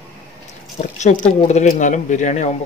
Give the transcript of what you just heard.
കുറച്ച് ഉപ്പ് കൂടുതലിരുന്നാലും ബിരിയാണി ആകുമ്പോൾ.